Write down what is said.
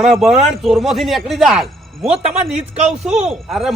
બણ ચોરમાંથી નીકળી જાય. હું તમને ઈ જ કહું છું. અરે.